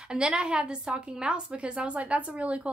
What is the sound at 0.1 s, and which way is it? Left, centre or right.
A woman's voice, right.